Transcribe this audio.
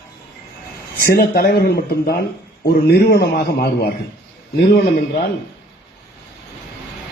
சில தலைவர்கள் மட்டும்தான் ஒரு நிறுவனமாக மாறுவார்கள். நிறுவனம் என்றால்